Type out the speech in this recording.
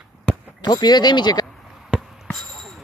Top yere değmeyecek.